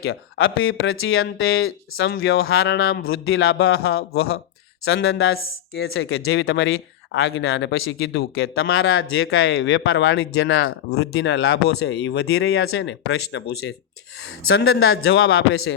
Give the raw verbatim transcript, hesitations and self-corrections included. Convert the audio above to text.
અપી પ્રચીયન્તે સંવ્યવહારાણામ વૃદ્ધિ લાભ વહ. ચંદનદાસ કહે છે કે જેવી તમારી આજ્ઞા. અને પછી કીધું કે તમારા જે કાંઈ વેપાર વાણિજ્યના વૃદ્ધિના લાભો છે એ વધી રહ્યા છે ને, પ્રશ્ન પૂછે છે. ચંદનદાસ જવાબ આપે છે.